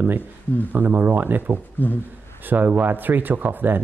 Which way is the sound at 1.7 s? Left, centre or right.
Left.